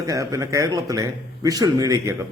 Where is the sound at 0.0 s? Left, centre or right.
Centre.